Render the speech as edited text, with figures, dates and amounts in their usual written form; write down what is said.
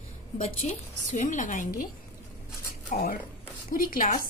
बच्चे स्वयं लगाएंगे और पूरी क्लास।